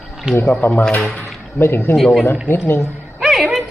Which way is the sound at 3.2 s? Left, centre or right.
Centre.